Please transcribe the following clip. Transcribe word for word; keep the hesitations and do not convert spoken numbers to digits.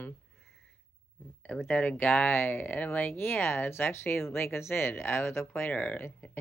Without a guy. And I'm like, yeah, it's actually, like I said, I was a pointer.